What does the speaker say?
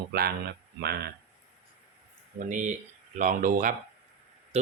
กลางครับมา วันนี้ลองดูครับ